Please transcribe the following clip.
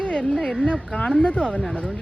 എന്നെ കാണുന്നതും അവനാണ്. അതുകൊണ്ട്.